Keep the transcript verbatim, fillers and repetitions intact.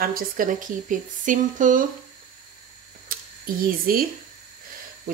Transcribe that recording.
I'm just gonna keep it simple, easy.